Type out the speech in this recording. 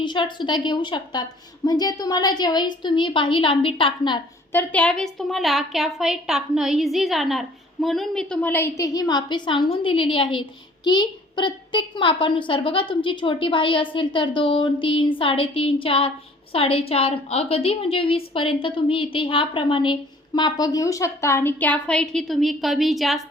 स्क्रीनशॉटसुद्धा घेऊ शकतात. म्हणजे तुम्हाला ज्यावेळेस तुम्ही बाही लांबी टाकणार तर त्यावेळेस तुम्हाला कॅप हाईट टाकणं इझी जाणार. म्हणून मी तुम्हाला इथे ही मापे सांगून दिलेली आहेत की प्रत्येक मापानुसार बघा, तुमची छोटी बाही असेल तर 2, 3, 3.5, 4, 4.5, अगदी म्हणजे 20पर्यंत तुम्ही इथे ह्याप्रमाणे मापं घेऊ शकता. आणि कॅप हाईट ही तुम्ही कमी जास्त.